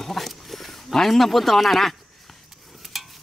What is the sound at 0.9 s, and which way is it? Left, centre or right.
Speech, centre.